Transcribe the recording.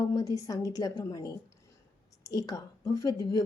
मध्ये सांगितल्याप्रमाणे एका भव्य दिव्य.